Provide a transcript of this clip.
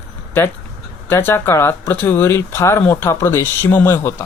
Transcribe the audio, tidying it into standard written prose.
त्याच्या काळात पृथ्वीवरील फार मोठा प्रदेश हिममय होता.